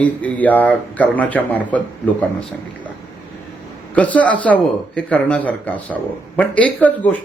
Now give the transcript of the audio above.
या कर्णाच्या मार्फत लोकांना सांगितला. कसं असावं हे कर्णासारखं असावं. पण एकच गोष्ट.